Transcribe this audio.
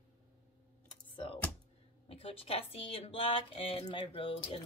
So my Coach Cassie in black and my Rogue in